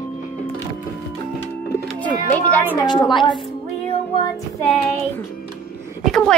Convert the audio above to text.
Dude, maybe that's an extra life. What's real, what's fake? It can play.